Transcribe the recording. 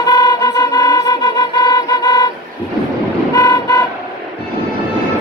(no speech)